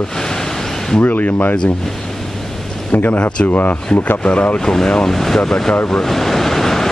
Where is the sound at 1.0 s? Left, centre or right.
Left.